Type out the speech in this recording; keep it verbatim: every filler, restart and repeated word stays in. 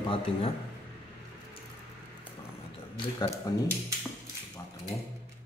பார்த்துங்க. இதை வந்து கட் பண்ணி பார்த்துருவோம்.